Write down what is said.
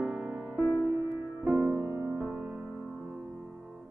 (no speech)